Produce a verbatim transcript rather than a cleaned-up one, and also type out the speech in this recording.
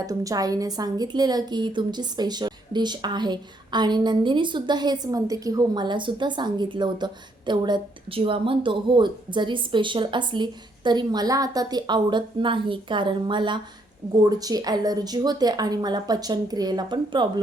तुमच्या आईने सांगितलेलं की ही तुमची स्पेशल डिश आहे. आणि नंदिनीसुद्धा हेच म्हणते की हो, मलासुद्धा सांगितलं होतं. तेवढ्यात जीवा म्हणतो, हो, जरी स्पेशल असली तरी मला आता ती आवडत नाही, कारण मला गोडची ॲलर्जी होते आणि मला पचनक्रियेला पण प्रॉब्लेम.